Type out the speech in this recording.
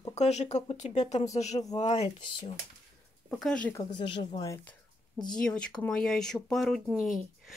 Покажи, как у тебя там заживает все. Покажи, как заживает. Девочка моя, еще пару дней.